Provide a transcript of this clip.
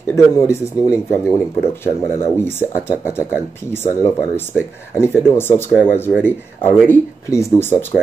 You done know this is New Link from New Link Production, man, and we say attack, attack, and peace and love and respect. And if you don't subscribe already, please do subscribe.